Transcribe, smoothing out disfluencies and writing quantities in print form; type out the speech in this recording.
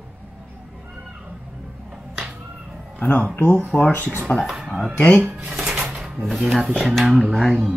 Ano, 2, 4, 6 pala. Okay. Lalagyan natin siya ng lime.